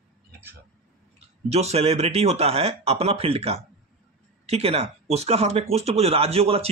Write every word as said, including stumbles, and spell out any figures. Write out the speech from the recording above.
अच्छा। जो सेलिब्रिटी होता है अपना फील्ड का, ठीक है ना, उसका हाथ में कुछ तो कुछ राजयोग वाला।